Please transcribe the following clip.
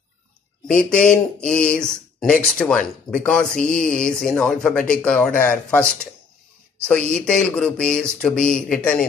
Methane is next one because E is in alphabetical order first. So ethyl group is to be written in